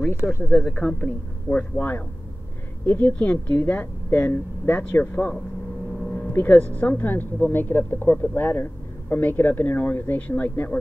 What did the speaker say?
Resources as a company worthwhile. If you can't do that, then that's your fault. Because sometimes people make it up the corporate ladder or make it up in an organization like Network.